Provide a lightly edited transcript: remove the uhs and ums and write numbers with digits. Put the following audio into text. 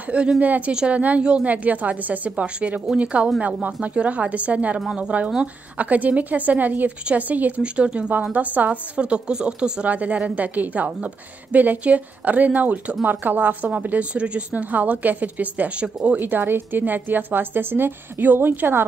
Ölümlə nəticələnən yol nəqliyyat hadisəsi baş verib. Unikalın məlumatına görə hadisə Nərimanov rayonu Akademik Həsən Əliyev küçəsi 74 ünvanında saat 09:30 radələrində qeydə alınıb. Belə ki, Renault markalı avtomobilin sürücüsünün halı qəfil pisləşib. O, idarə etdiyi nəqliyyat vasitəsini yolun kənarında